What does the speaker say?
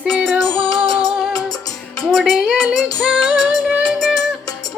ಮುಡಿಯಲಿ ಚಂದ್ರನ.